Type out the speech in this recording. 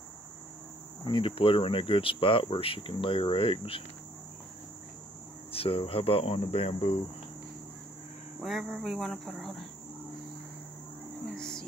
We need to put her in a good spot where she can lay her eggs. So how about on the bamboo? Wherever we want to put her. Hold on. Let me see.